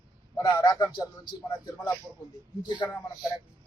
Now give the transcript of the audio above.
మన రాకంచర్ల నుంచి మన తిరుమలాపూర్కి ఉంది. ఇంకెక్కడ మనం కనెక్ట్.